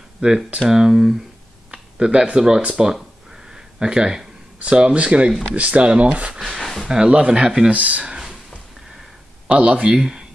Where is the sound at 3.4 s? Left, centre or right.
Centre.